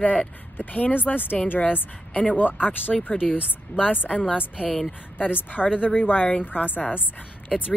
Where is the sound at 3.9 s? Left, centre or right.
Left.